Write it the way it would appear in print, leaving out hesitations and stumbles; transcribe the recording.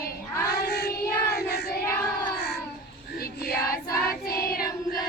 आले या नगरा, इतिहासाचे रंग.